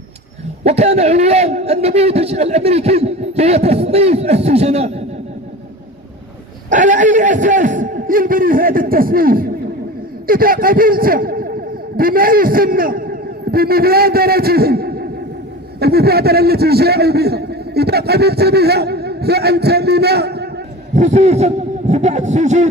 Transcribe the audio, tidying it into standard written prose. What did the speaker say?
وكان عنوان النموذج الأمريكي هو تصنيف السجناء. على أي أساس ينبني هذا التصنيف؟ إذا قبلت بما يسمى بمبادرتهم، المبادرة التي جاءوا بها، إذا قبلت بها فأنت من، خصوصا في بعض سجون.